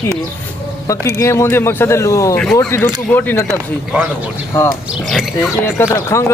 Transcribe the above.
پکی گیم ہوندی ہے، مقصد ہے ڳوٹی دے اتوں ڳوٹی نہ ٹپسی۔ ہاں۔ تے اے قطرہ کھنگ۔